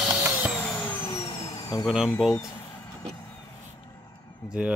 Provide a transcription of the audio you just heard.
I'm gonna unbolt the